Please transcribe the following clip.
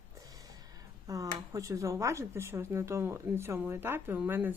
Хочу зауважити, що на цьому етапі у мене